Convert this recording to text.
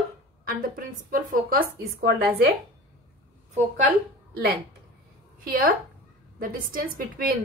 And the principal focus is called as a focal length. Here the distance between